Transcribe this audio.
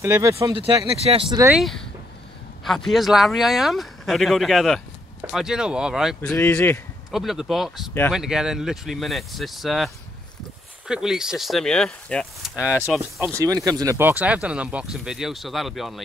Delivered from Deteknix yesterday. Happy as Larry I am. How'd it go together? Oh, do you know what, right? Was it easy? Opened up the box, yeah. Went together in literally minutes. It's quick release system, yeah? Yeah. So obviously when it comes in a box, I have done an unboxing video, so that'll be on